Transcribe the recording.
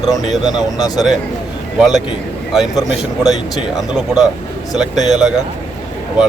Round ఏదైనా ఉన్నా సరే వాళ్ళకి ఆ ఇన్ఫర్మేషన్ కూడా ఇచ్చి అందులో కూడా సెలెక్ట్ అయ్యేలాగా.